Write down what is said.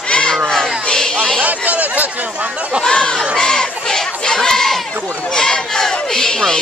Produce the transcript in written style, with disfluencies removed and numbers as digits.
Their I'm not gonna touch him. I'm not. Quarterback. He throws.